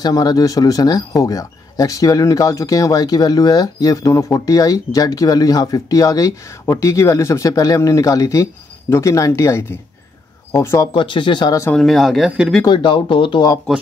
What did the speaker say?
हमारा जो सोल्यूशन है हो गया। X की वैल्यू निकाल चुके हैं, y की वैल्यू है ये दोनों 40 आई, z की वैल्यू यहाँ 50 आ गई और t की वैल्यू सबसे पहले हमने निकाली थी जो कि 90 आई थी। होप सो आपको अच्छे से सारा समझ में आ गया। फिर भी कोई डाउट हो तो आप।